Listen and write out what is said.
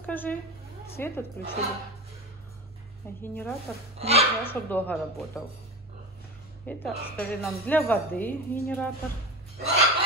Скажи, свет отключили. А генератор нельзя, чтобы долго работал. Это, скажи нам, для воды генератор.